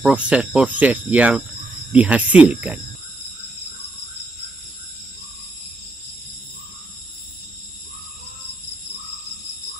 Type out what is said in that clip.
Proses-proses yang dihasilkan.